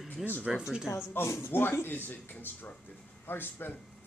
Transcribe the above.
Yeah, the very first day. 2000. Of what is it constructed? I spent